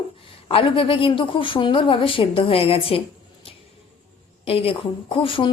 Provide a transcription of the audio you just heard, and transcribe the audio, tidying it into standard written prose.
আলু পেঁপে কিন্তু খুব সুন্দরভাবে সেদ্ধ হয়ে গেছে। এই দেখুন, খুব সুন্দর।